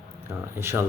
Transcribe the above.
Inshallah.